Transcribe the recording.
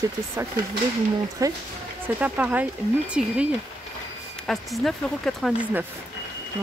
C'était ça que je voulais vous montrer. Cet appareil multigrille à 19,99 €.